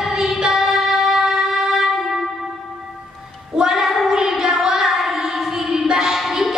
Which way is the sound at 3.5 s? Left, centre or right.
Centre.